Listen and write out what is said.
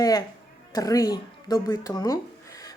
3 доби тому.